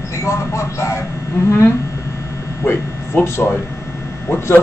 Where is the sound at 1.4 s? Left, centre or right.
Left.